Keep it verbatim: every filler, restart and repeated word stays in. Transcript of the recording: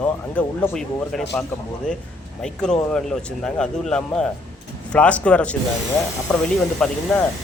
அங்கே உள்ளே போய் ஒவ்வொரு கடையும் பார்க்கும்போது மைக்ரோ ஓவனில் வச்சுருந்தாங்க. அதுவும் இல்லாமல் ஃப்ளாஸ்க் வேறு வச்சுருந்தாங்க. அப்புறம் வெளியே வந்து பார்த்திங்கன்னா.